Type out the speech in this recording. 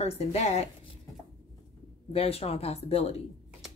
Person back, very strong possibility.